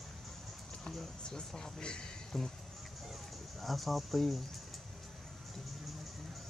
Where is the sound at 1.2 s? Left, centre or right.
Left.